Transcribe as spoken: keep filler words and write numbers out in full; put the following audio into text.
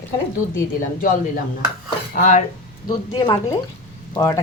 এখানে দুধ দিয়ে দিলাম, জল দিলাম না। আর দুধ দিয়ে মাখলে পরোটা।